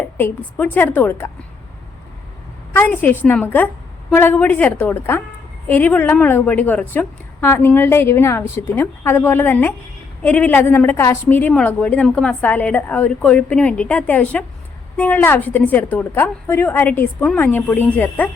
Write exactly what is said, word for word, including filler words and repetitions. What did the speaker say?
Table spoon ചേർത്ത് കൊടുക്കാം. അതിനുശേഷം നമുക്ക് മുളക് പൊടി ചേർത്ത് കൊടുക്കാം. എരിവുള്ള മുളക് പൊടി കുറച്ചും നിങ്ങളുടെ എരിവിന് ആവശ്യത്തിനും, അതുപോലെ തന്നെ എരിവില്ലാതെ നമ്മുടെ കാശ്മീരി മുളക് പൊടി നമുക്ക് മസാലയുടെ ആ ഒരു കൊഴുപ്പിന് വേണ്ടിയിട്ട് അത്യാവശ്യം നിങ്ങളുടെ ആവശ്യത്തിന് ചേർത്ത് കൊടുക്കാം. ഒരു അര ടീസ്പൂൺ മഞ്ഞൾപ്പൊടിയും ചേർത്ത്.